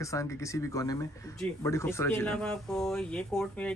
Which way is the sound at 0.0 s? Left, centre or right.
Centre.